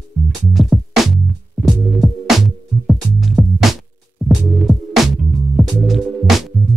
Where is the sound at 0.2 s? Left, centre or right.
Centre.